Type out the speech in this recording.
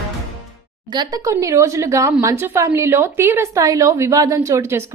గత కొన్ని రోజులుగా మంచు ఫ్యామిలీలో తీవ్ర స్థాయిలో వివాదం చోటు చేసుకుంది.